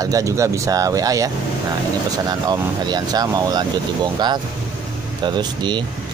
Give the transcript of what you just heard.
Harga juga bisa WA ya. Nah, ini pesanan Om Heriansyah mau lanjut dibongkar terus di.